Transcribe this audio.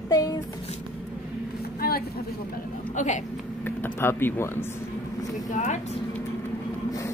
These. I like the puppies one better though. Okay. Got the puppy ones. So we got.